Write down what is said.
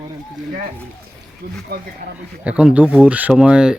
এখন দুপুর সময়।